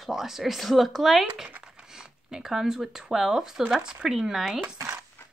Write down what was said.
Flossers look like. And it comes with 12, so that's pretty nice.